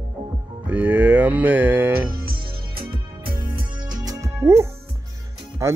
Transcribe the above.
Yeah, man. Woo.